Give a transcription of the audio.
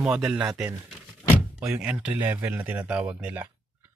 Model natin o yung entry level na tinatawag nila.